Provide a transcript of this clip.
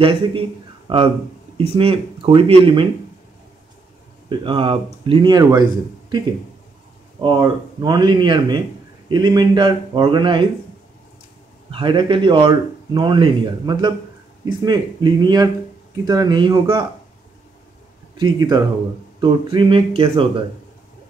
जैसे कि इसमें कोई भी element linear wise है, ठीक है, और नॉन लीनियर में element are organise hierarchically और नॉन लीनियर, मतलब इसमें लीनियर की तरह नहीं होगा, ट्री की तरह होगा। तो ट्री में कैसा होता है?